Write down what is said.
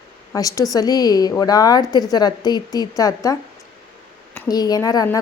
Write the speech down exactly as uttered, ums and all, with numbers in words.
ಅಷ್ಟು ಸಲ ಓಡಾಡ್ತಿರ್ತಾರೆ ಅತ್ತೆ ಇತ್ತ ಇತ್ತ ಅತ್ತ. ಈಗ ಏನಾರು ಅನ್ನ.